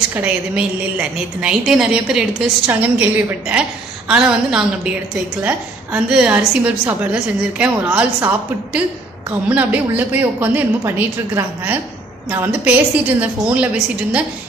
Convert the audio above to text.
கடை எதுவுமே இல்லை. நேற்று நைட்டே நிறைய பேர் எடுத்து வச்சிட்டாங்கன்னு கேள்விப்பட்டேன். ஆனால் வந்து நாங்கள் அப்படி எடுத்து வைக்கல. வந்து அரிசி பருப்பு சாப்பாடு தான் செஞ்சுருக்கேன். ஒரு ஆள் சாப்பிட்டு கம்முன்னு அப்படியே உள்ளே போய் உட்காந்து என்னமோ பண்ணிகிட்ருக்குறாங்க. நான் வந்து பேசிகிட்டு இருந்தேன், ஃபோனில் பேசிகிட்டு இருந்தேன்.